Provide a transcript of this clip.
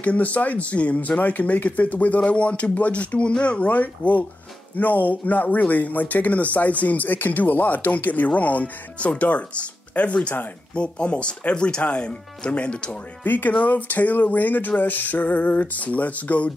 In the side seams and I can make it fit the way that I want to by just doing that, right? Well, no, not really. Like taking in the side seams, it can do a lot, don't get me wrong. So darts, every time, well, almost every time, they're mandatory. Speaking of tailoring a dress shirts, let's go.